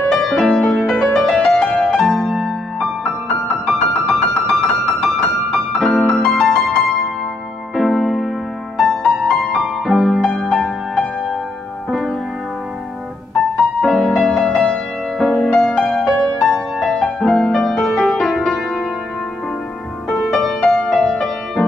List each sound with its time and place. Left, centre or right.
0.1 s music: centre
13.6 s music: centre
20.1 s music: centre